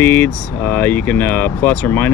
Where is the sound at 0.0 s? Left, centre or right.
Left.